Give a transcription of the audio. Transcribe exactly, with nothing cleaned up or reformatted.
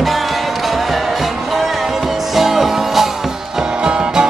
Night, my mind is so.